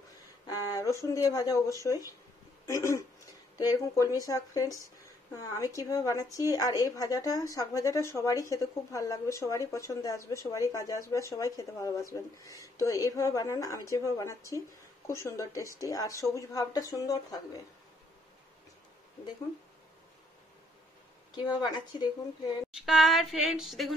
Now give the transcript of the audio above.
রসুন দিয়ে ভাজা অবশ্যই। তো এরকম কলমি শাক ফ্রেন্ডস আমি কিভাবে বানাচ্ছি, আর এই ভাজাটা, শাক ভাজাটা সবারই খেতে খুব ভালো লাগবে, সবারই পছন্দ আসবে, সবারই কাজে আসবে, আর সবাই খেতে ভালোবাসবেন। তো এইভাবে বানান, আমি যেভাবে বানাচ্ছি খুব সুন্দর টেস্টি, আর সবুজ ভাবটা সুন্দর থাকবে। দেখুন কিভাবে বানাচ্ছি, দেখুন ফ্রেন্ডস। নমস্কার ফ্রেন্ডস, দেখুন।